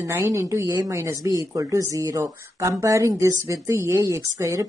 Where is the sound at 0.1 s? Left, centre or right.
Right.